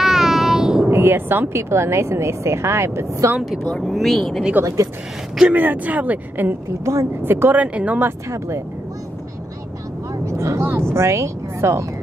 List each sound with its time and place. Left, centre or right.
0.0 s child singing: centre
0.8 s speech: right
3.8 s speech: centre
5.5 s speech: right
6.8 s speech: right
7.3 s speech: right
7.6 s speech: right
8.3 s speech: right
10.2 s speech: right